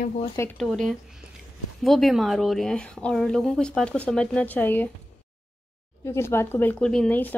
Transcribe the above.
वो अफेक्ट हो रहे हैं, वो बीमार हो रहे हैं। और लोगों को इस बात को समझना चाहिए, क्योंकि इस बात को बिल्कुल भी नहीं।